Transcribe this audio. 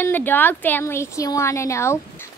In the dog family, if you want to know.